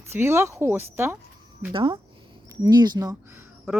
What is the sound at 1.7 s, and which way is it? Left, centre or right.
Speech, right.